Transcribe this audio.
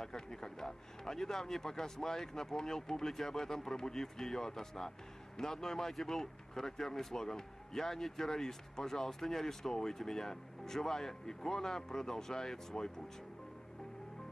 Как никогда. А недавний показ маек напомнил публике об этом, пробудив ее ото сна. На одной майке был характерный слоган: «Я не террорист, пожалуйста, не арестовывайте меня». Живая икона продолжает свой путь.